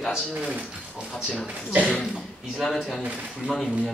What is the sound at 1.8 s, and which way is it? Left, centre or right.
Speech, centre.